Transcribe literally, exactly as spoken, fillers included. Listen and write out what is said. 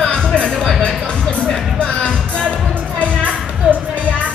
ผู้บริหารจะไหวไหมตอนที่เป็นผู้บริหารขึ้นมา เชิญคุณชัยนัทสุชัยยะ